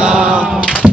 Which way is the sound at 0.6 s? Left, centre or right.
Right.